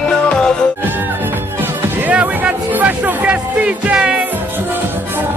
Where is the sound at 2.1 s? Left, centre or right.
Centre.